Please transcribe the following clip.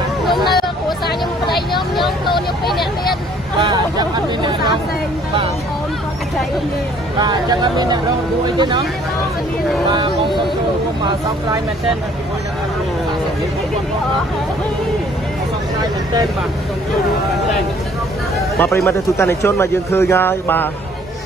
ខ្ញុំនៅគ្រួសារខ្ញុំប្តីខ្ញុំកូនខ្ញុំពីរនាក់ទៀត បាទ ចាំអត់មានអ្នករង បាទ បងអូនគាត់ចែកគ្នា បាទ ចាំអត់មានអ្នករងរបួសអីទេណា។ បាទ បងសូមចូលរួមមកសោកស្ដាយមែនទែនជាមួយនឹងសោកស្ដាយមែនទែន បាទ សូមចូលរួមមែនទែន។ បាទ ប្រិមត្តទូទាំងជន បាទ យើងឃើញហើយ បាទ។